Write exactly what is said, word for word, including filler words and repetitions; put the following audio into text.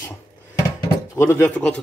It's a little difficult to